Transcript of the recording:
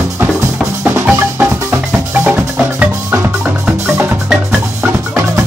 (no speech)